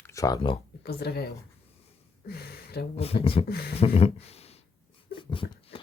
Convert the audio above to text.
Czarno. I pozdrawiają. Trzeba było dać.